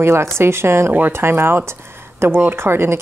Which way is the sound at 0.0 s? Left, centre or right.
Right.